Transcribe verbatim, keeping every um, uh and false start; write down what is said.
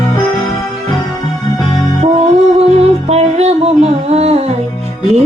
பூவும் பழமுமாய்.